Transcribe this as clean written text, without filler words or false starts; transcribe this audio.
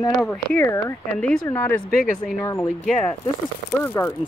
And then over here, and these are not as big as they normally get, this is Berggarten